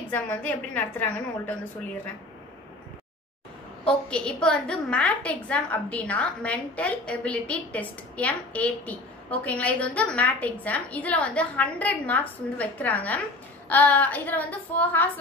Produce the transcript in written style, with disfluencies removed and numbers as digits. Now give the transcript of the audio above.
Exam வந்து எப்படி நடத்துகிறாங்கன்னு உங்கள்கிட்ட வந்து சொல்லிடுறேன். ஓகே, இப்போ வந்து மேட் எக்ஸாம் அப்படின்னா mental ability test, MAT. ஓகேங்களா? இது வந்து மேட் எக்ஸாம். இதில் வந்து 100 மார்க்ஸ் வந்து வைக்கிறாங்க. இதில் வந்து 4 ஹார்ஸ்.